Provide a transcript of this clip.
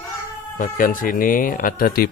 Bagian sini ada di